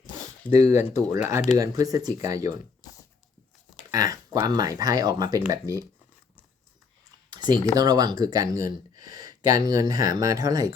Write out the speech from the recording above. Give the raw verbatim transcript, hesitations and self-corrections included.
เดือนตุลาเดือนพฤศจิกายน อ่ะ ความหมายไพ่ออกมาเป็นแบบนี้ สิ่งที่ต้องระวังคือการเงิน การเงินหามาเท่าไหร่